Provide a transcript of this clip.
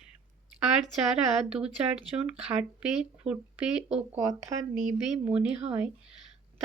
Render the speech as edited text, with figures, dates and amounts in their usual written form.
আর যারা দু চারজন খাটবে খুঁটবে ও কথা নেবে মনে হয়।